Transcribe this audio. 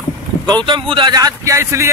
गौतम बुद्ध आजाद किया इसलिए।